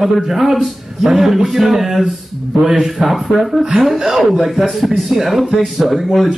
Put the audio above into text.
Other jobs? Are you going to be seen as boyish cop forever? I don't know. Like, that's to be seen. I don't think so. I think one of the